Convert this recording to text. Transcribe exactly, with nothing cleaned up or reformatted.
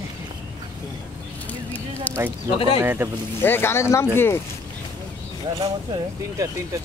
এই গানের নাম কি? তিনটা তিনটা।